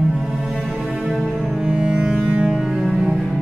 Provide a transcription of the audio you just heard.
(no speech)